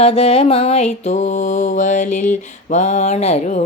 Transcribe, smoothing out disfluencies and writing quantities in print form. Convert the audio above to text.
തൂവലിൽ വാണരുൾ.